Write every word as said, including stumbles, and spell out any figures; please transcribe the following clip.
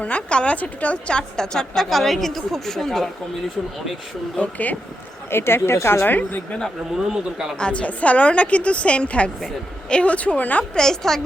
না, কালার আছে টোটাল চারটা, চারটা কালার কিন্তু খুব সুন্দর। কালার কম্বিনেশন অনেক সুন্দর। ওকে, এটা একটা কালার। দেখবেন আপনার মনের মতন কালার। আচ্ছা, সালোয়ারটা কিন্তু সেম থাকবে। এই হচ্ছে ওড়না, প্রাইস থাকবে।